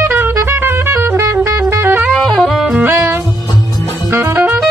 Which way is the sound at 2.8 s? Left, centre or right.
Right.